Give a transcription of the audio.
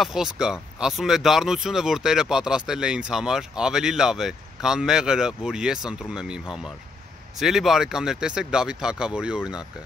Խոսք կա, ասում է՝ դառնությունը, որ Տերը պատրաստել է ինձ համար, ավելի լավ է, քան մեղրը, որ ես ընտրում եմ իմ համար։ Սիրելի բարեկամներ, տեսեք Դավիթ թագավորի օրինակը։